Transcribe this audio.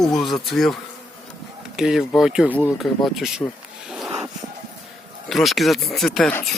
Угол зацвів. Київ в багатьох вуликах бачу, що трошки зацвіте.